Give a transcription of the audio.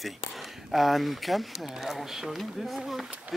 And come, I will show you this.